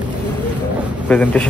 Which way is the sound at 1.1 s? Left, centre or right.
Centre.